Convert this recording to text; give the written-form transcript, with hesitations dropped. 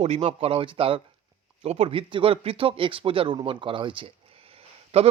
পরিমাপ করা হয়েছে তার ওপর ভিত্তি করে পৃথক এক্সপোজার অনুমান করা হয়েছে। তবে